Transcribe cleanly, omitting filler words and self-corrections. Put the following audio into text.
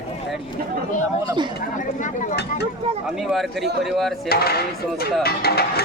आम्ही वारकरी परिवार सेवाभावी संस्था.